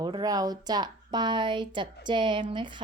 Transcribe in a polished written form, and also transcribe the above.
เราจะไปจัดแจงนะคะ